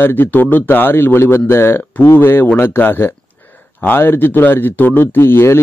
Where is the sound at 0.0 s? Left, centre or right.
Left.